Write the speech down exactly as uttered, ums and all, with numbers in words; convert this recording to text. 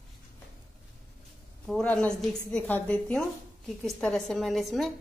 पूरा नज़दीक से दिखा देती हूँ कि किस तरह से मैंने इसमें।